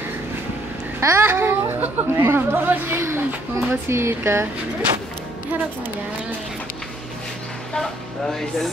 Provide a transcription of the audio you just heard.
Ah! Mamacita. Harap mo yan.